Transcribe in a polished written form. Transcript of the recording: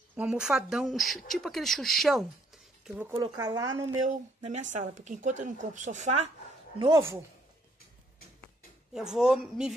Um almofadão, tipo aquele chuchão, que eu vou colocar lá na minha sala. Porque enquanto eu não compro sofá novo, eu vou me